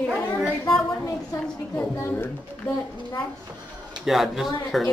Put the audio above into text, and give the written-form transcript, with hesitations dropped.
And that would make sense because then the next Yeah, just turn.